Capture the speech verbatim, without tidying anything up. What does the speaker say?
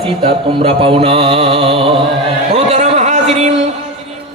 তা তোমরা পাও না। মোহতারাম হাজিরিন।